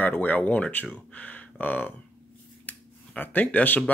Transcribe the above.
The way I want it to. I think that's about.